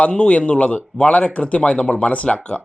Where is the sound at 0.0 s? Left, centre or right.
Left.